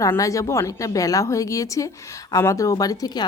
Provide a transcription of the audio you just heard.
রান্নায় যাব, অনেকটা বেলা হয়ে গিয়েছে। আমাদের ও বাড়ি থেকে।